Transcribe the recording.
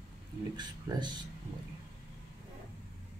X plus Y.